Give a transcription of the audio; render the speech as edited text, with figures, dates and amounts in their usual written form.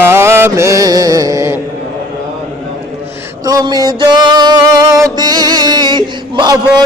তুমি যদি মাফ।